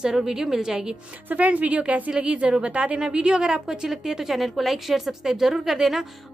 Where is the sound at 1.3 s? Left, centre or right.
Right.